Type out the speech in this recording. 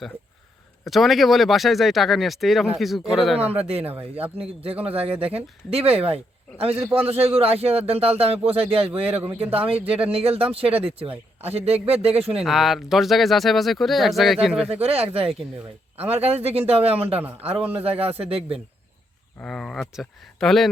আচ্ছা, অনেকে বলে বাসায় যাই টাকা নিয়ে আসতে, এরকম কিছু করা যায় না? এরকম আমরা দিই না ভাই। আপনি যে কোনো জায়গায় দেখেন দিবে ভাই। আমি যদি 50 গরু 80,000 দেন তাহলে তো আমি পৌঁছাই দিয়ে আসবো এরকমই, কিন্তু আমি যেটা নিগেল দাম সেটা দিচ্ছি ভাই। আসি দেখবে, দেখে শুনে নেবে। আর 10 জায়গায় যাচাই বাছাই করে এক জায়গায় কিনবে। যাচাই করে এক জায়গায় কিনবে ভাই। আমার কাছে যে কিনতে হবে এমনটা না, আরো অন্য জায়গা আছে দেখবেন। আচ্ছা, তাহলে।